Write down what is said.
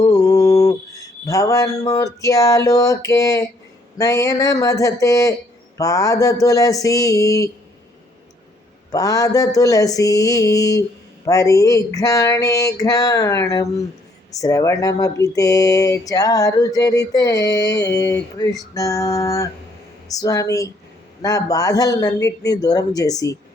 భవన్మూర్త్యా లోకే నయనమధతే పాదతులసీ పాదతులసీ పరిఘ్రాణే ఘ్రాణం శ్రవణమపి తే చారుచరితే కృష్ణ. స్వామి, నా బాధలన్నింటినీ దూరం చేసి.